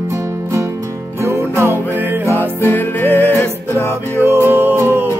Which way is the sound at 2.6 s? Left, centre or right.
Left.